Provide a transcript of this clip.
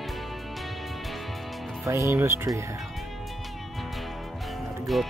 The famous treehouse. About to go up.